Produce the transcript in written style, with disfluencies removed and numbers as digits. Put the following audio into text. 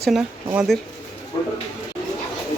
না আমাদের।